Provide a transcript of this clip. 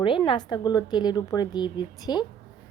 নাস্তাগুলো তেলের উপরে দিয়ে দিচ্ছি।